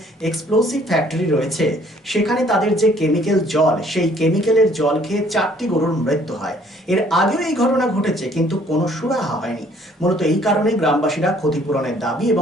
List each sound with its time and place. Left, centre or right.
0.2 s speech: centre